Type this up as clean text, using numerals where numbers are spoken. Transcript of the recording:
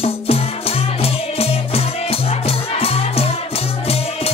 (no speech)